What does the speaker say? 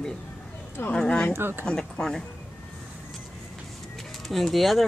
Around on the corner. And the other.